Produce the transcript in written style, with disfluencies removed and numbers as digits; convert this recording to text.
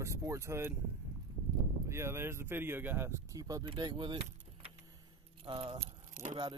SportsHUD. But yeah, there's the video, guys. Keep up to date with it. We're about to